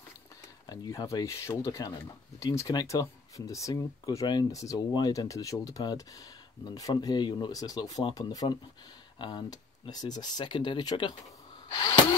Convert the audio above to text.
And you have a shoulder cannon. The Dean's connector from the thing goes round. This is all wired into the shoulder pad. And on the front here, you'll notice this little flap on the front, and this is a secondary trigger.